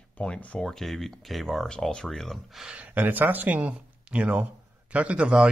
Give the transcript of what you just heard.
0.4 kVARs, all three of them. And it's asking, you know, calculate the value